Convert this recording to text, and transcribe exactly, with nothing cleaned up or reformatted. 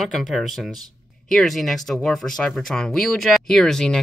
Comparisons. Here is he next to War for Cybertron Wheeljack. Here is he next.